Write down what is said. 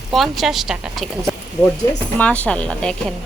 50 টাকা, ঠিক আছে। গর্জিয়াস। মাশাআল্লাহ, দেখেন।